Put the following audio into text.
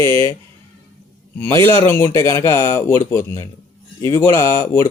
మైలా రంగు ఉంటే కనుక ఓడిపోతుందండి. ఇవి కూడా.